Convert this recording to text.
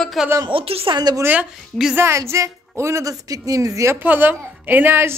Bakalım otur sen de buraya, güzelce oyun odası pikniğimizi yapalım. Enerji.